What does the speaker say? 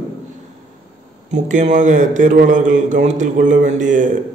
முக்கியமாக தேர்வாளர்கள் கவனத்தில் கொள்ள வேண்டிய.